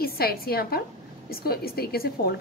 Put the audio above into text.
इस साइड से यहाँ पर इसको इस तरीके से फोल्ड।